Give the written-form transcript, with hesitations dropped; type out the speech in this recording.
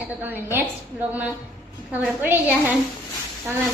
તો તમને નેક્સ્ટ બ્લોગમાં ખબર પડી જશે. તમે.